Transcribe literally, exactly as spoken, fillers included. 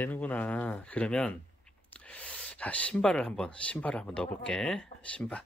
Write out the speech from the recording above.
되는구나. 그러면 자, 신발을 한번 신발을 한번 넣어볼게. 신발.